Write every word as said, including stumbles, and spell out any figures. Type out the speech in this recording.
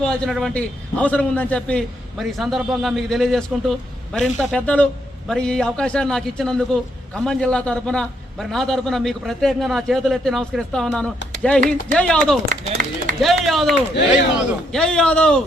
చేసుకోవాల్సినటువంటి అవసరం ఉందని చెప్పి మరి ఈ సందర్భంగా మీకు తెలియజేసుకుంటూ, మరింత పెద్దలు మరి ఈ అవకాశాన్ని నాకు ఇచ్చినందుకు ఖమ్మం జిల్లా తరపున, మరి నా తరపున మీకు ప్రత్యేకంగా నా చేతులెత్తి నమస్కరిస్తా ఉన్నాను. జై హింద్, జై యాదవ్, జై యాదవ్, జై యాదవ్.